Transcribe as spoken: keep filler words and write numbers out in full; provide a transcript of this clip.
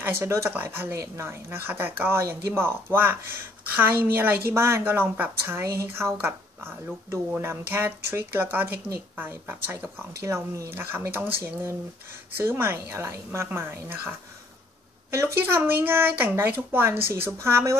อายแชโดว์จากหลาย palette หน่อยนะคะ แต่ก็อย่างที่บอกว่าใครมีอะไรที่บ้านก็ลองปรับใช้ให้เข้ากับลุคดูนำแค่ trick แล้วก็เทคนิคไปปรับใช้กับของที่เรามีนะคะ ไม่ต้องเสียเงินซื้อใหม่อะไรมากมายนะคะ เป็นลุคที่ทำง่ายๆ แต่งได้ทุกวันสีสุภาพไม่ว่า